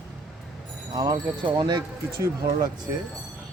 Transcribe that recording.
আমার কাছে অনেক কিছুই ভালো লাগছে।